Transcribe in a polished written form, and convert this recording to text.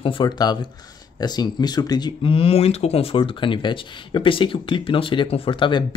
Confortável. Assim, me surpreendi muito com o conforto do canivete. Eu pensei que o clipe não seria confortável, é